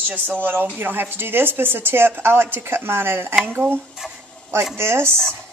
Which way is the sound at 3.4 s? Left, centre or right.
Right.